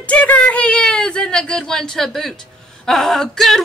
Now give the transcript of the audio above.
Digger he is, and a good one to boot. A good